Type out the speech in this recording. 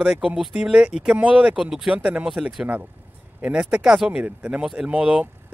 De combustible y qué modo de conducción tenemos seleccionado. En este caso, miren, tenemos el modo